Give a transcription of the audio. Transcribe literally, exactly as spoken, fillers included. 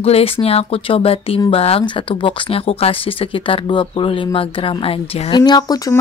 Glaze-nya aku coba timbang, satu boxnya aku kasih sekitar dua puluh lima gram aja. Ini aku cuma